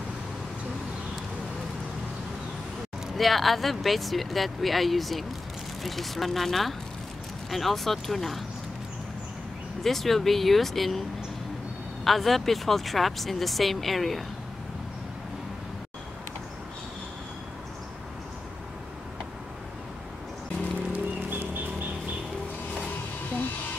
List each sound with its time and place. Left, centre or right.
3.2 s speech: centre
9.8 s speech: centre
20.9 s a sound: right